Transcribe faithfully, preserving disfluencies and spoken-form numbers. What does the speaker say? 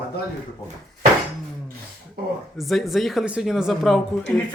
А далі вже по За- Заїхали сьогодні на заправку.